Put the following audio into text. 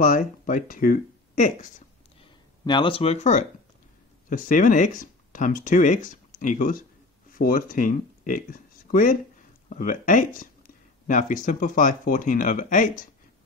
By 2x. Now let's work through it. So 7x times 2x equals 14x squared over 8. Now if you simplify 14 over 8,